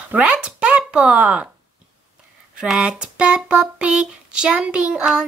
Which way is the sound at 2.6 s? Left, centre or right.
Centre.